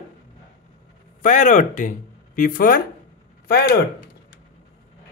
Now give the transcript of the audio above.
Parrot. P for parrot.